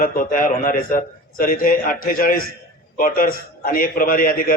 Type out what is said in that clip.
तो तयार होणार आहे सर. सर, इथे 48 क्वार्टर्स आणि एक प्रभारी अधिकारी.